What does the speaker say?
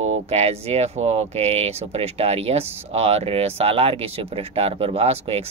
KGF के superstar यश और सालार के सुपरस्टार प्रभास को एक।